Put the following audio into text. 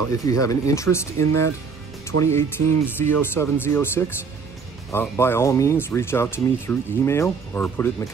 If you have an interest in that 2018 Z07 Z06, by all means, reach out to me through email or put it in the